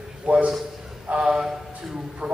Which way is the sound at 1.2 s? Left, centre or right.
Centre.